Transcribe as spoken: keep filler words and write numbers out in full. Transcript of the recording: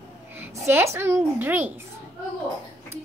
Si es un gris.